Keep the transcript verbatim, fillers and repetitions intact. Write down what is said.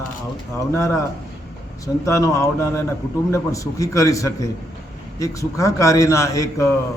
આવનારા સંતાનો, આવનારા એના કુટુંબને પણ સુખી કરી શકે, એક સુખાકારીના એક.